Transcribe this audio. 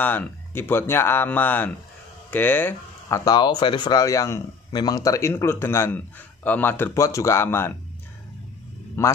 Keyboardnya aman. Oke, atau peripheral yang memang terinclude dengan motherboard juga aman.